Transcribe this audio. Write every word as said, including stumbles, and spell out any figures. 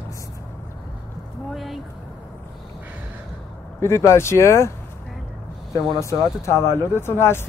وای این. می‌دید برای چیه؟ به مناسبت تولدتون هست.